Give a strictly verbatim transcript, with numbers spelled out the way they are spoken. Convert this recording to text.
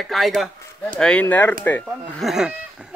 Caiga. Es inerte.